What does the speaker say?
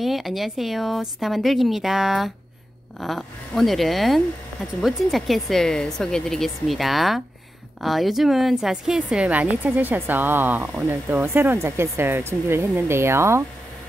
네, 안녕하세요. 스타만들기입니다. 오늘은 아주 멋진 자켓을 소개해 드리겠습니다. 요즘은 자켓을 많이 찾으셔서 오늘 또 새로운 자켓을 준비를 했는데요.